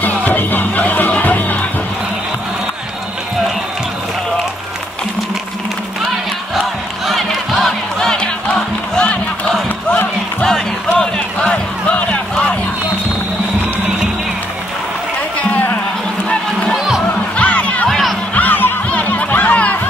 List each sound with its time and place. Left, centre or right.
0.0 s music: left
7.1 s music: centre
10.4 s music: centre
16.7 s music: centre
17.4 s music: left
17.8 s music: centre
18.3 s music: left